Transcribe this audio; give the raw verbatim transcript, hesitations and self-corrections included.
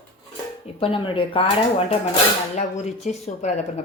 இப்போ நம்மளுடைய காடை ஒன்றரை மணி நேரம் நல்லா ஊறிச்சு, சூப்பராக. அதை பாருங்க.